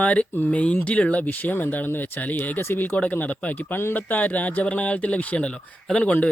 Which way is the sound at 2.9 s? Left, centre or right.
Left.